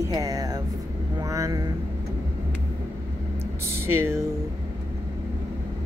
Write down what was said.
We have 1, 2,